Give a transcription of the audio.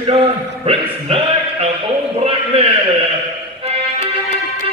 Prince Knight of Old Blackmail.